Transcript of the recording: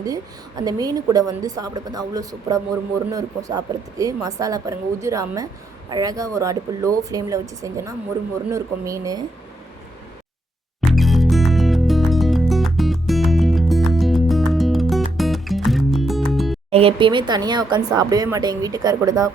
அந்த மீன் கூட வந்து சாப்பிட பார்த்தா அவ்வளோ சூப்பராக மொறு மொறுன்னு இருக்கும் சாப்பிட்றதுக்கு. மசாலா பாருங்கள் உதிராமல் அழகாக ஒரு அடுப்பு லோ ஃப்ளேமில் வச்சு செஞ்சோன்னா மொறு மொறுன்னு இருக்கும் மீன். நான் எப்பயுமே தனியாக உட்காந்து சாப்பிடவே மாட்டேன். எங்கள் வீட்டுக்காரர் கூட தான்.